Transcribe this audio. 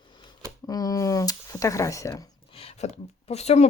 Фотографія. По всьому.